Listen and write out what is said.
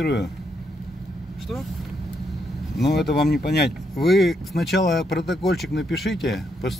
Что? Ну, это вам не понять. Вы сначала протокольчик напишите.